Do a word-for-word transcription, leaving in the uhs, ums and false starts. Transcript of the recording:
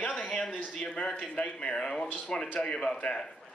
The other hand is the American nightmare, and I just want to tell you about that.